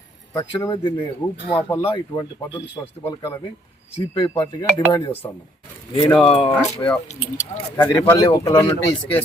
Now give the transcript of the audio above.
తక్షణమే దీన్ని రూపుమాపల్లా ఇటువంటి పద్ధతి స్వస్తి పలకాలని సిపిఐ పార్టీగా డిమాండ్ చేస్తున్నాం. నేను కదిరిపల్లి ఒక్కలో నుండి ఇసుక.